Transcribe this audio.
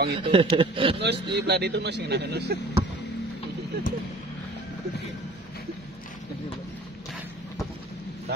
Itu. Nus di belah ditu nus ngeunah nus.